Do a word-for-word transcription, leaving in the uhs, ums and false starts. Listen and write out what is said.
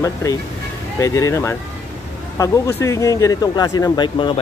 Mag-trail, pwede rin naman. Pag gugustuhin nyo yung ganitong klase ng bike mga bay,